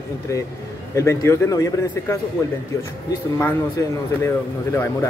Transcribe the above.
Entre el 22 de noviembre en este caso o el 28. Listo, más no se le va a demorar.